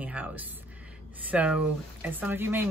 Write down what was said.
House. So, as some of you may